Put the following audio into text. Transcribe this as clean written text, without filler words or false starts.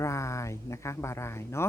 รายนะคะ บารายเนาะ